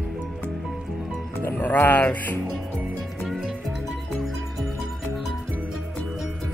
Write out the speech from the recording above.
The Mirage.